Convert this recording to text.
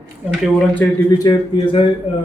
आमचे उरणचे DBचे PSI.